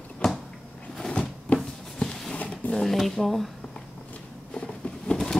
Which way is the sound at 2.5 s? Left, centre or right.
Centre.